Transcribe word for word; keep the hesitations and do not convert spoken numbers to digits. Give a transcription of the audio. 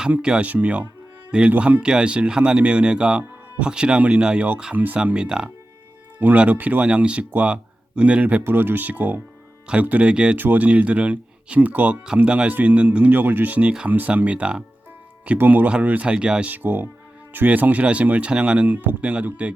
함께 하시며 내일도 함께 하실 하나님의 은혜가 확실함을 인하여 감사합니다. 오늘 하루 필요한 양식과 은혜를 베풀어 주시고 가족들에게 주어진 일들을 힘껏 감당할 수 있는 능력을 주시니 감사합니다. 기쁨으로 하루를 살게 하시고 주의 성실하심을 찬양하는 복된 가족 되게.